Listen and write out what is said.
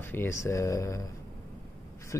Is a